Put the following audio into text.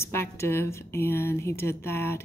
Perspective, and he did that.